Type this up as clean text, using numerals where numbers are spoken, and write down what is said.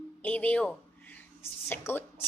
รีวิวสกูต